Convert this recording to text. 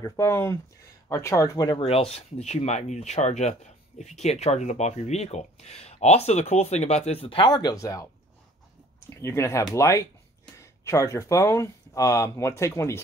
Your phone, or charge whatever else that you might need to charge up if you can't charge it up off your vehicle. Also, the cool thing about this, the power goes out. You're going to have light, charge your phone. Want to take one of these